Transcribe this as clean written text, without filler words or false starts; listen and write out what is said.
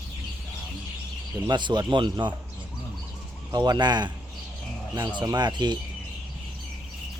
ขึ้นมาสวดมนต์เนาะ ภาวนา นั่งสมาธิ